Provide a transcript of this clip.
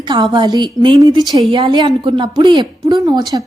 కావాలి, నేను ఇది చెయ్యాలి అనుకున్నప్పుడు ఎప్పుడు నో.